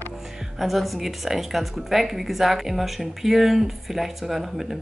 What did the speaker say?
Ansonsten geht es eigentlich ganz gut weg. Wie gesagt, immer schön peelen, vielleicht sogar noch mit einem